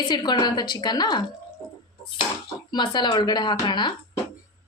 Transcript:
ಬೇಯಿಸಿಟ್ಕೊಂಡಿರೋಂಥ ಚಿಕನ್ನ ಮಸಾಲ ಒಳಗಡೆ ಹಾಕೋಣ.